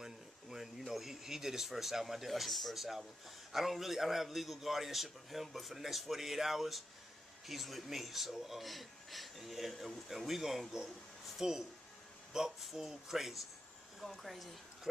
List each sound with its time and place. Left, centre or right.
0.0 s speech: centre